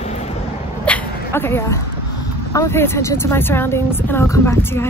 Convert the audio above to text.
Okay, yeah. I'm gonna pay attention to my surroundings and I'll come back to you guys.